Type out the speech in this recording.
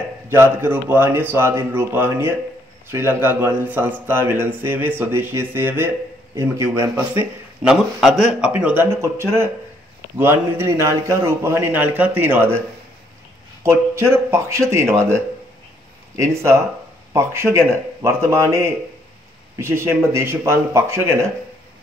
ජාතික රූපවාහිනිය, ස්වාධීන රූපවාහිනිය, ශ්‍රී ලංකා ගුවන්විදුලි සංස්ථාවේ වෙළඳ සේවය, ස්වදේශීය සේවය එහෙම කිව්වයන් පස්සේ, නමුත් අද අපි නොදන්න කොච්චර ගුවන් විදුලි නාලිකා, රූපවාහිනී නාලිකා තියෙනවද? කොච්චර පක්ෂ තියෙනවද? ඒ නිසා පක්ෂ ගැන වර්තමානයේ විශේෂයෙන්ම දේශපාලන පක්ෂ ගැන.